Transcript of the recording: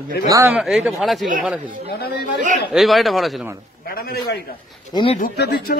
না, এইটা ভাড়া ছিল, ভাড়া ছিল, এই বাড়িটা ভাড়া ছিল ম্যাডাম। ইনি ঢুকতে দিচ্ছেন।